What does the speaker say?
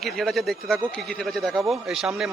কি থিয়েটার আছে দেখতে থাকো, কি কি থিয়েটার আছে দেখাবো। এই সামনে।